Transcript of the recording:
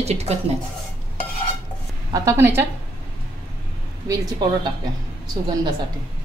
चिटकत नाही. आता आपण याच्यात वेलची पावडर टाकूया सुगंधासाठी.